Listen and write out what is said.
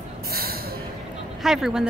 Hi everyone,